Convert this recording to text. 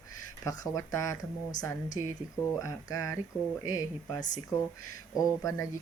bhagavatā dhammo sandiṭṭhiko akāliko ehipassiko opanayiko